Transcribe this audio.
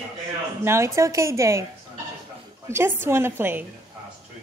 No, it's okay, Dave. Just wanna play.